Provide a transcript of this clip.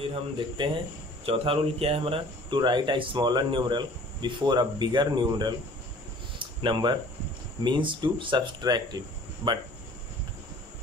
फिर हम देखते हैं चौथा रूल क्या है हमारा, to write a smaller numeral before a bigger numeral number means to subtract it, but।